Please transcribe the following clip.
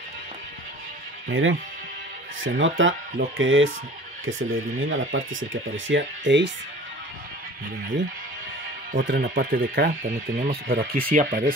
Miren, se nota lo que es que se le elimina la parte en que aparecía Ace. Miren ahí. Otra en la parte de acá también tenemos, pero aquí sí aparece.